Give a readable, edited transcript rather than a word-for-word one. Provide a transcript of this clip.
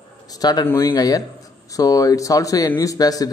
Started moving higher. So it's also a news based.